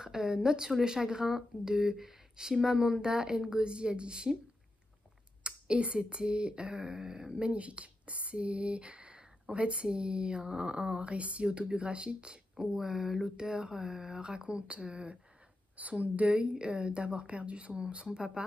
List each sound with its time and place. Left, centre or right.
0.0 s a woman's voice: right
5.4 s a woman's voice: right
7.3 s a woman's voice: right
11.4 s a woman's voice: right
12.5 s speech: centre
13.4 s a woman's voice: right
15.7 s a woman's voice: right
18.0 s a woman's voice: right